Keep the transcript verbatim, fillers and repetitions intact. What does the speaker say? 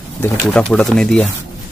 देखो टूटा फूटा तो नहीं दिया।